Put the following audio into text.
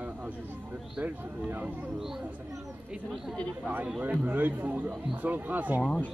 Un juge belge et un juge français. Et de l'autre côté des Pareil, ouais, mais là, ils font sur le principe.